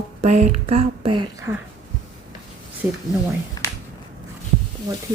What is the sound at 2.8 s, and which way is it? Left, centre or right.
Speech, centre.